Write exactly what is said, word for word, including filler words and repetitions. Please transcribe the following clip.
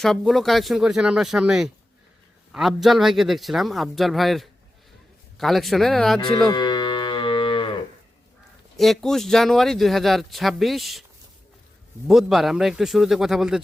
সবগুলো কালেকশন করেছেন। আমরা সামনে আফজাল ভাইকে দেখছিলাম, আফজাল ভাইয়ের কালেকশনের। আর আজ ছিল একুশ জানুয়ারি দুই হাজার ছাব্বিশ বুধবার। আমরা একটু শুরুতে কথা বলতে।